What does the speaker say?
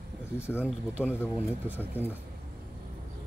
Así se dan los botones de bonitos aquí en las.